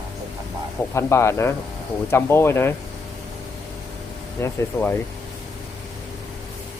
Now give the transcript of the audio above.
6,000 บาท 6,000 บาทนะโอ้โหจัมโบ้นะ เนี่ยสวยๆ